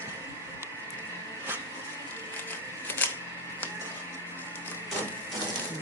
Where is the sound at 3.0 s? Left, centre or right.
Left.